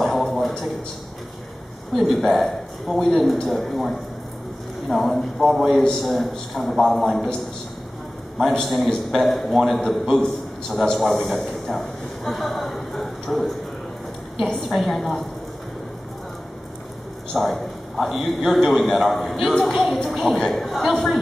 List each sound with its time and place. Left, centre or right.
0.0 s a sound: centre
2.0 s a man's voice: centre
8.5 s a man's voice: centre
17.3 s a man's voice: centre